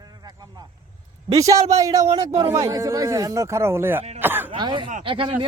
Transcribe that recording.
বিশাল ভাই, এটা অনেক বড় ভাই। খারাপ হলে। এখানে।